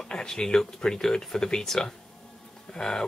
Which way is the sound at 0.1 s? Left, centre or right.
Left.